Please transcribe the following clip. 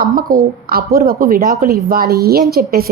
అమ్మకు అపూర్వకు విడాకులు ఇవ్వాలి అని చెప్పేసి.